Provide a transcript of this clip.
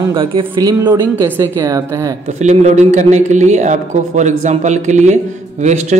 कि film loading कैसे किया जाता है। तो फिल्म लोडिंग करने के लिए आपको फॉर एग्जांपल के लिए वेस्टर्न।